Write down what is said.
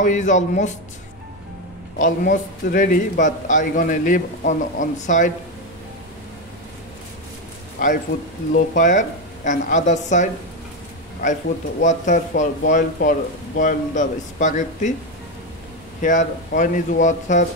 Is almost ready, but I gonna leave on side. I put low fire, and other side I put water for boil the spaghetti. Here when is water.